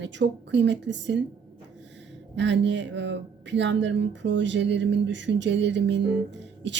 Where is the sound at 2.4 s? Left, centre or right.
Right.